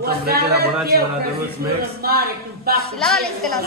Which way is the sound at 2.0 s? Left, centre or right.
Right.